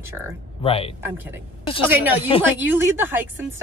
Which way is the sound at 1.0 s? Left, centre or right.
Centre.